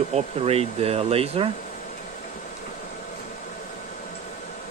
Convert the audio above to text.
Operate the laser.